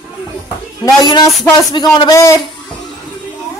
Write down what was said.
No, you're not supposed to be going to bed.